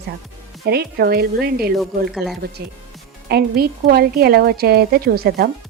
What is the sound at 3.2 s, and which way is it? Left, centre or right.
A woman's voice, right.